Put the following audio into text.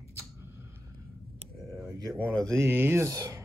And I get one of these.